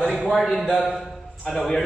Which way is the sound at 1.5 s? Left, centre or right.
Centre.